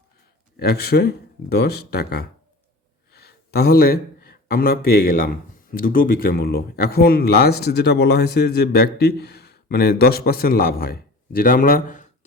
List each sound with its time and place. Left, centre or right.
0.5 s speech: left